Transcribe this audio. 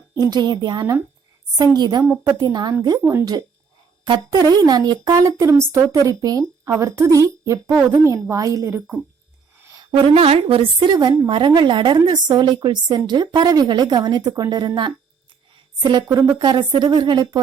இன்றைய தியானம் சங்கீதம் 34:1. கர்த்தரை நான் எக்காலத்திலும் ஸ்தோத்தரிப்பேன், அவர் துதி எப்போதும் என் வாயில் இருக்கும். ஒரு நாள் ஒரு சிறுவன் மரங்கள் அடர்ந்த சோலைக்குள் சென்று பறவைகளை கவனித்துக் கொண்டிருந்தான். சில குறும்புக்கார சிறுவர்களைப்.